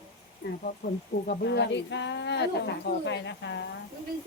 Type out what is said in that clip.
เพราะคนปูกระเบื้อง สวัสดีค่ะต้องขออภัยนะคะ มันเป็น